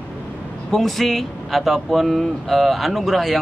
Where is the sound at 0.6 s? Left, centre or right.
Centre.